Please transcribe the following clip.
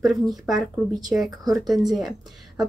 Prvních pár klubíček hortenzie.